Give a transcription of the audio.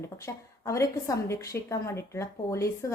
പക്ഷെ അവരൊക്കെ സംരക്ഷിക്കാൻ വേണ്ടിയിട്ടുള്ള പോലീസ്.